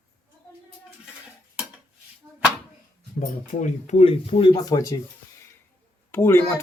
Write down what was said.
बघा, पोळी पोळी पोळी महत्वाची, पोळी.